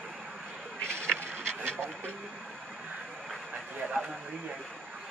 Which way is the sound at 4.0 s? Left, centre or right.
Right.